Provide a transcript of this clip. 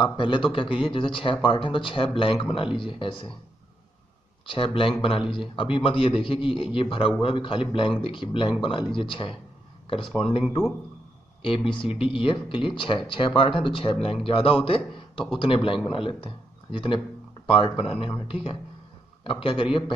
आप पहले तो क्या करिए, जैसे 6 पार्ट हैं तो 6 ब्लैंक बना लीजिए, ऐसे 6 ब्लैंक बना लीजिए। अभी मत ये देखिए कि ये भरा हुआ है, अभी खाली ब्लैंक देखिए, ब्लैंक बना लीजिए 6 corresponding to A B C D E F के लिए 6 पार्ट हैं तो 6 ब्लैंक, ज़्यादा होते तो उतने ब्लैंक बना लेते हैं जितने पार्ट बनाने हमें, ठीक है। अब क्या करिए,